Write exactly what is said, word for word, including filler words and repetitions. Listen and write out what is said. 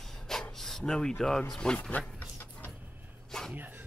Snowy dogs want breakfast. Yes.